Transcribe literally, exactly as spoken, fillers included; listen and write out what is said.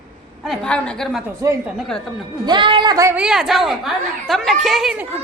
અને ભાવનગરમાં તો જોઈને તો નકર તમને હું ન્યા એલા ભાઈ, વૈયા જાઓ, તમને ખેહીને.